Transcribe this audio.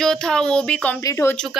जो था वो भी कंप्लीट हो चुका।